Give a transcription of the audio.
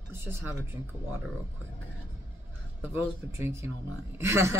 Let's just have a drink of water real quick. Laveau's been drinking all night.